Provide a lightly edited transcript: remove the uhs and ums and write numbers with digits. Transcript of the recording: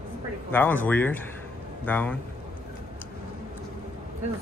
That one's weird. That one.